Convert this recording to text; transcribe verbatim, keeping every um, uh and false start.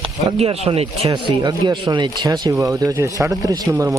અગિયારસો ને છ્યાસી, અગિયારસો ને છ્યાસી ભાવ થયો છે. સાડત્રીસ નંબર.